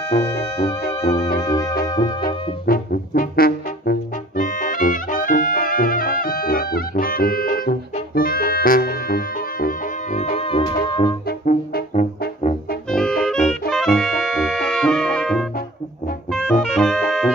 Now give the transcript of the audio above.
(no speech)